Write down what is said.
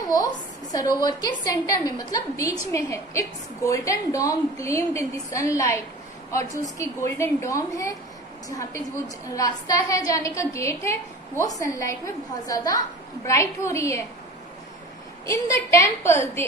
वो सरोवर के सेंटर में, मतलब बीच में है। Its golden dome gleamed in the sunlight. और जो उसकी गोल्डन डोम है, जहाँ पे वो रास्ता है जाने का, गेट है, वो सनलाइट में बहुत ज्यादा ब्राइट हो रही है। In the temple.